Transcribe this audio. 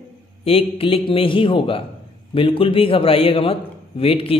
एक क्लिक में ही होगा। बिल्कुल भी घबराइएगा मत, वेट कीजिए।